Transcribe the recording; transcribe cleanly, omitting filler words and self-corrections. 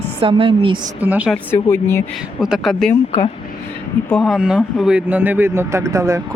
Саме місто. На жаль, сьогодні отака димка і погано видно, не видно так далеко.